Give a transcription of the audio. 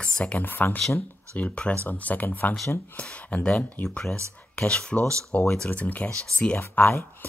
Second function. So you'll press on second function, and then you press cash flows, or it's written cash, CFI.